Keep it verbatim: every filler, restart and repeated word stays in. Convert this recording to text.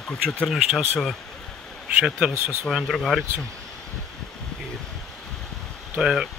Oko četrnaest časova šetala sa svojom drugaricom i to je